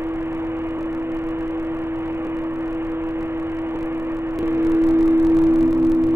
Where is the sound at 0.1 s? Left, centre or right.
Right.